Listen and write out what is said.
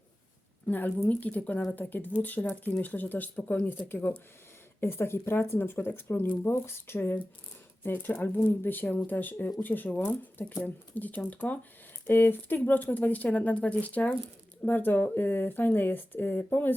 Na albumiki, tylko nawet takie dwu, trzylatki, myślę, że też spokojnie z takiej pracy, na przykład Exploding Box, czy albumik by się też ucieszyło, takie dzieciątko. W tych bloczkach 20 na 20 bardzo fajny jest pomysł.